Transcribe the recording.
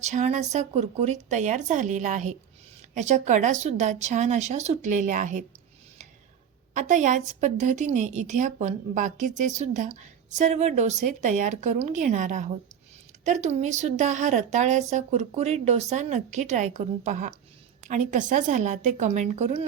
छान असा कुरकुरीत तयार झालेला आहे. याच्या कडासुद्धा छान अशा सुटलेल्या आहेत. आता याच पद्धतीने इथे आपण बाकीचे सुद्धा सर्व डोसे तयार करून घेणार आहोत. तर तुम्हीसुद्धा हा रताळ्याचा कुरकुरीत डोसा नक्की ट्राय करून पहा आणि कसा झाला ते कमेंट करून.